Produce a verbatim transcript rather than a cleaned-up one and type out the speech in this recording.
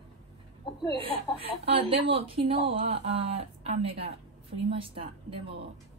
暑い。あ、でも昨日はあ雨が降りました。でも。